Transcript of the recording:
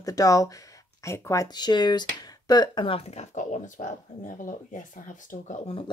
The doll, I acquired the shoes, and I think I've got one as well. Let me have a look. Yes, I have still got one up there.